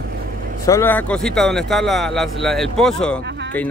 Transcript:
Solo esa cosita donde está el pozo. Que